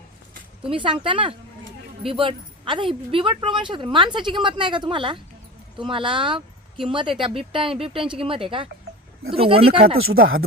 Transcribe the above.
तुम्ही सांगता ना बिबट, आता ही बिबट प्रमाण क्षेत्र, माणसाची किंमत नाही का तुम्हाला? तुम्हाला किंमत आहे त्या बिबट्यांची किंमत आहे का? तुम्ही कधी वन खातं सुद्धा हद.